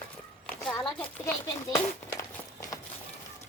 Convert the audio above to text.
చాలా గట్టిగా అయిపోయింది.